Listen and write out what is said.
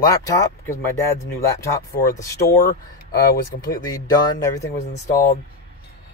Laptop, because my dad's new laptop for the store was completely done. Everything was installed.